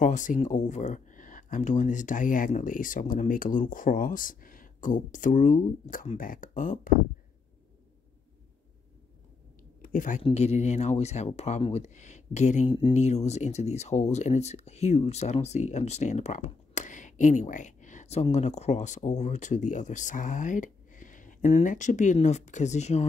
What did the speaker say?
Crossing over. I'm doing this diagonally, so I'm going to make a little cross, go through, come back up. If I can get it in, I always have a problem with getting needles into these holes, and it's huge, so I don't understand the problem. Anyway, so I'm going to cross over to the other side, and then that should be enough because this yarn